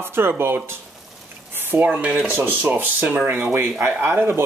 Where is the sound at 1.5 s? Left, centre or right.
Right.